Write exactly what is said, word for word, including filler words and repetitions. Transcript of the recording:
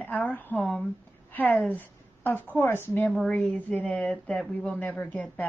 Our home has, of course, memories in it that we will never get back.